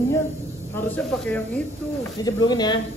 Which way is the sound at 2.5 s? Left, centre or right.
Centre.